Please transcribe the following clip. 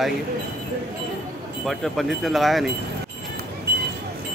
आएंगे, बट पंडित ने लगाया नहीं।